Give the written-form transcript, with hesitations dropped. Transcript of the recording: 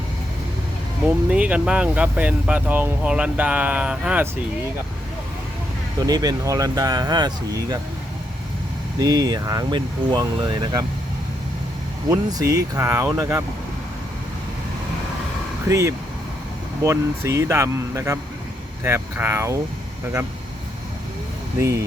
มุมนี้กันบ้างครับเป็นปลาทองฮอลันดา5สีครับ ตัวนี้เป็นฮอลันดา5สีครับ นี่หางเป็นพวงเลยนะครับ วุ้นสีขาวนะครับ ครีบ บนสีดำนะครับ แถบขาวนะครับ นี่